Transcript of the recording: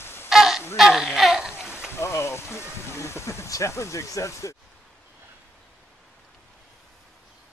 Really now. Uh-oh. Challenge accepted.